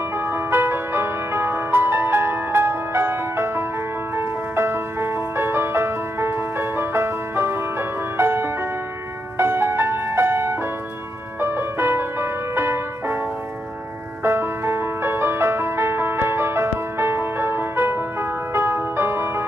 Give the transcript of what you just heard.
(no speech)